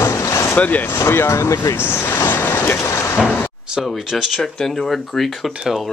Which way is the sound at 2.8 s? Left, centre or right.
Left.